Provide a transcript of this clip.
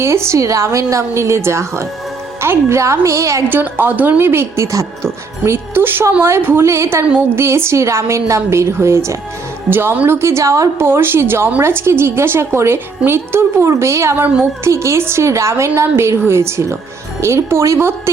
শ্রীরামের নাম নিলে যা হয়। এক গ্রামে একজন অধর্মী ব্যক্তি থাকত। মৃত্যুর সময় ভুলে তার মুখ দিয়ে শ্রীরামের নাম বের হয়ে যায়। যমলোকে যাওয়ার পর সে যমরাজকে জিজ্ঞাসা করে, মৃত্যুর পূর্বে আমার মুখ থেকে শ্রীরামের নাম বের হয়েছিল, এর পরিবর্তে।